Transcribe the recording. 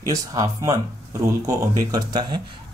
इस Hoffmann rule को ओबे करता है।